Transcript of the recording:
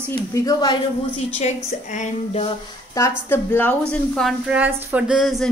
See bigger, wider Woosie checks, and that's the blouse in contrast for this.